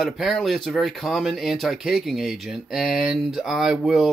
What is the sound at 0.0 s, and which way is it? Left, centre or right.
Speech, centre.